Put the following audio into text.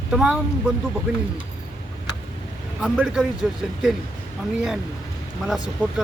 तमाम बंधू भगिनींनी, आंबेडकरी जनतेने, अनुयायांनी मला सपोर्ट.